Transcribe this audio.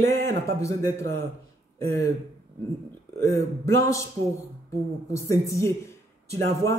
Elle n'a pas besoin d'être blanche pour scintiller. Tu la vois.